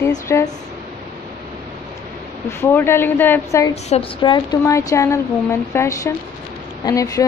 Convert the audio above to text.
This dress. Before telling you the website, subscribe to my channel Woman Fashion, and if you